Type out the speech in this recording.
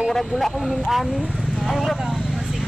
Murag wala ko ning ani. Ay, murag.